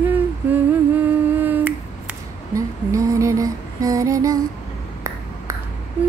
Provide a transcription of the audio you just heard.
Na na na na na na.